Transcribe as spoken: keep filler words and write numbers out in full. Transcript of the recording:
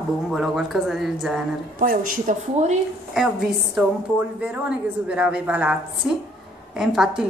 Bombola o qualcosa del genere. Poi è uscita fuori e ho visto un polverone che superava i palazzi e infatti.